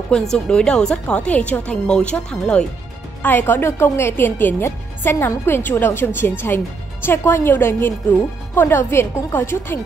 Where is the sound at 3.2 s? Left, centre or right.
Left.